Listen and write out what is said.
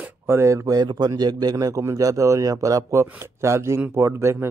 और earphone Jack देखने को मिल जाता है। और यहाँ पर आपको चार्जिंग पोर्ट देखने।